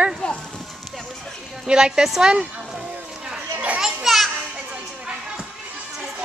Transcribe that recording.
You like this one?